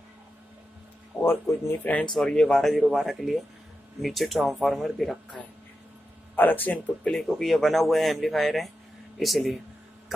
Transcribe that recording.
और कुछ नहीं फ्रेंड्स। और ये 12012 के लिए नीचे ट्रांसफार्मर दे रखा है अलग से इनपुट के लिए, क्योंकि ये बना हुआ है एम्पलीफायर है इसलिए।